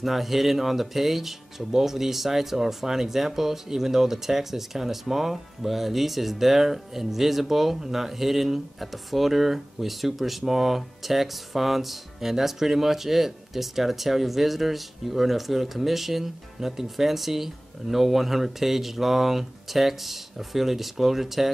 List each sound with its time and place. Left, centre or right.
0.0 s speech: centre